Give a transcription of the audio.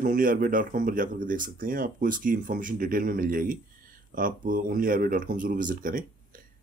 onlyrbi.com पर जाकर के देख सकते हैं, आपको इसकी इन्फॉर्मेशन डिटेल में मिल जाएगी। आप onlyRBI.com ज़रूर विजिट करें।